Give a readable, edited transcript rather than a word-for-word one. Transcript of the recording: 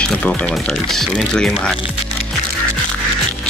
Na Pokemon cards. So yun talaga yung mahal.